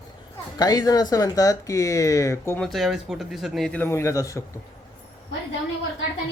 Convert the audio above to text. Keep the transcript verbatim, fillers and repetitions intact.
काही जण असं म्हणतात की कोमलचं यावेळेस पोटत दिसत नाही, तिला मुलगाच असू शकतो. बरं जाऊन वर काढताना.